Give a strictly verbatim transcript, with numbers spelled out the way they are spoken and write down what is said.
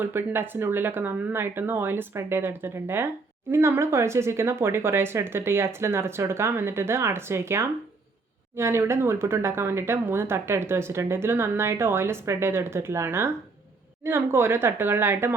നൂൽപുട്ടിന്റെ അച്ചിന്റെ ഉള്ളിലൊക്കെ നന്നായിട്ടൊന്ന് oil spread ചെയ്തെടുത്തിട്ടുണ്ട്. ഇനി നമ്മൾ കുഴച്ച് വെച്ചിരിക്കുന്ന പൊടി കുറേശ്ശെ എടുത്തിട്ട് ഈ അച്ചിൽ നിറച്ച് കൊടുക്കാം. എന്നിട്ടിത് അടച്ച് വയ്ക്കാം. ഞാനിവിടെ നൂൽപുട്ട് ഉണ്ടാക്കാൻ വേണ്ടിയിട്ട് മൂന്ന് തട്ട് എടുത്ത് വെച്ചിട്ടുണ്ട്. ഇതിൽ നന്നായിട്ട് ഓയിൽ സ്പ്രെഡ് ചെയ്തെടുത്തിട്ടുള്ളതാണ്. ഇനി നമുക്ക് ഓരോ തട്ടുകളിലായിട്ട്.